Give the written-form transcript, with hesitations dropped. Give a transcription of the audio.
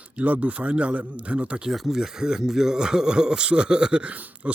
I lot był fajny, ale no takie jak mówię o